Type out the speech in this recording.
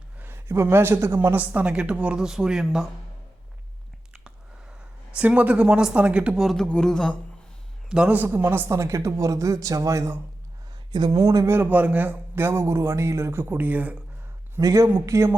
இப்போ மேஷத்துக்கு மனஸ்தானம் கெட்டு போகிறது சூரியன் தான். சிம்மத்துக்கு மனஸ்தானம் கெட்டு போகிறது குரு தான். தனுசுக்கு மனஸ்தானம் கெட்டு போகிறது செவ்வாய் தான். இது 3 பேர் பாருங்கள், தேவகுரு அணியில் இருக்கக்கூடிய மிக முக்கியமான.